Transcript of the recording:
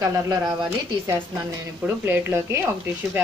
కలర్లో రావాలి. తీసేస్తున్నాను నేను ఇప్పుడు ప్లేట్లోకి. ఒక టిష్యూ.